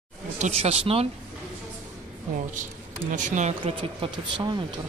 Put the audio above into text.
Вот тут сейчас 0. Вот. Начинаю крутить потенциометр.